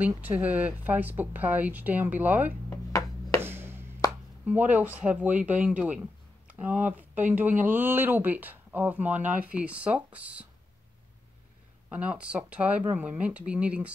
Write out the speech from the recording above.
Link to her Facebook page down below. What else have we been doing? I've been doing a little bit of my No Fear socks. I know it's Socktober and we're meant to be knitting